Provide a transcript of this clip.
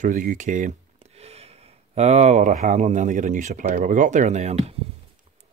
Through the UK. Oh, a lot of handling then to get a new supplier, but we got there in the end.